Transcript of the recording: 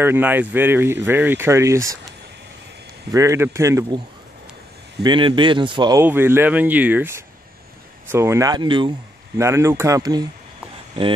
Very nice, very, very courteous, very dependable. Been in business for over 11 years. So we're not new, not a new company.